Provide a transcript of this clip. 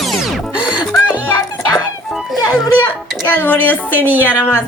Ay hadi gel. Gel buraya. Gel buraya seni yaramaz.